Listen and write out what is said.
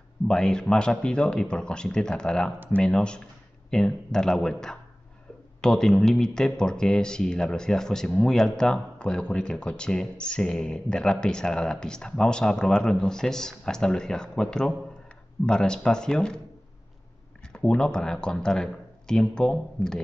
Va a ir más rápido y por consiguiente tardará menos en dar la vuelta. Todo tiene un límite porque si la velocidad fuese muy alta puede ocurrir que el coche se derrape y salga de la pista. Vamos a probarlo entonces a esta velocidad 4 barra espacio 1 para contar el tiempo de